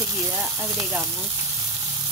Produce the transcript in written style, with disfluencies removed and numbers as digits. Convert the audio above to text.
Enseguida agregamos